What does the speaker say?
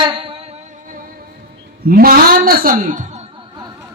महान संत।